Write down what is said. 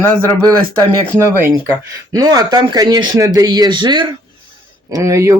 Вона зробилась там як новенька. Ну, а там, звісно, де є жир, його.